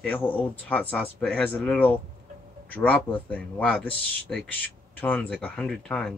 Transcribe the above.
It holds hot sauce, but it has a little dropper thing. Wow, this like turns like 100 times.